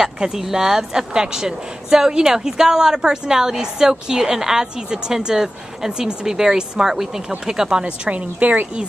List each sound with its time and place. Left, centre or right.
0.0 s a woman's voice: centre
8.0 s a woman's voice: right